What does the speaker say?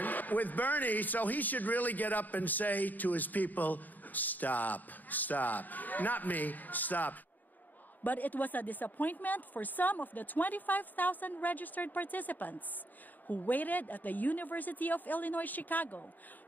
With Bernie, so he should really get up and say to his people, stop, stop. Not me, stop. But it was a disappointment for some of the 25,000 registered participants who waited at the University of Illinois Chicago.